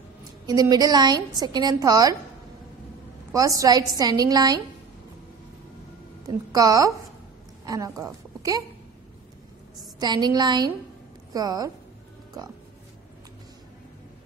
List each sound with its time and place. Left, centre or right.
0.5 s a woman's voice: centre
3.3 s a woman's voice: centre
6.2 s a woman's voice: centre
9.9 s a woman's voice: centre